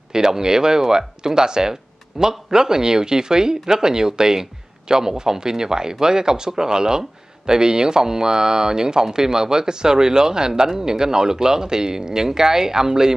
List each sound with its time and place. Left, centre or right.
0.1 s speech: right